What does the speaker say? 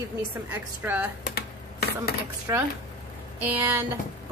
Give me some extra. And